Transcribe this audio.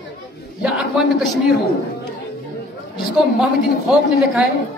या अक़वाम कश्मीर हो, जिसको मोहम्मदीन फ़ौक ने लिखा है।